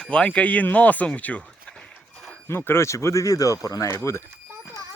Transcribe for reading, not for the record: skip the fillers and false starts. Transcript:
Ванька її носом вчув. Ну, коротше, буде відео про неї, буде.